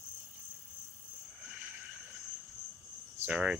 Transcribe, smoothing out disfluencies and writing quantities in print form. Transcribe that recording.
Sorry.